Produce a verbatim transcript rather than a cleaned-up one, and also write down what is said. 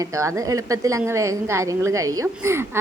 കേട്ടോ. അത് എളുപ്പത്തിൽ അങ്ങ് വേഗം കാര്യങ്ങൾ കഴിയും.